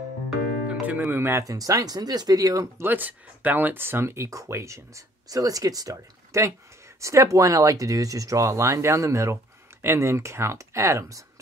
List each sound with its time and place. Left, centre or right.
0.7 s music: right
1.0 s speech: right
1.4 s speech: right
2.8 s speech: right